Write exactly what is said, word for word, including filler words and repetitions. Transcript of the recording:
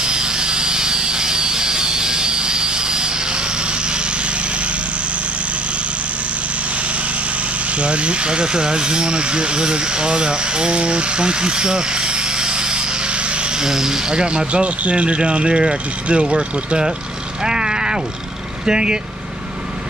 So I just, like I said, I just want to get rid of all that old funky stuff. And I got my belt sander down there. I can still work with that. Ow! Dang it.